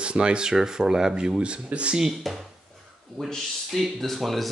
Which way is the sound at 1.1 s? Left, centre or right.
Right.